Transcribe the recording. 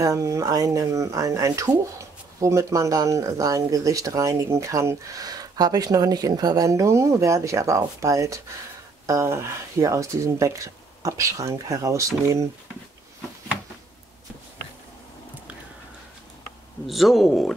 Ein Tuch, womit man dann sein Gesicht reinigen kann. Habe ich noch nicht in Verwendung, werde ich aber auch bald hier aus diesem Backup-Schrank herausnehmen. So,